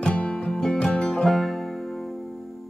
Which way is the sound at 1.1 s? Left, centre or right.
Centre.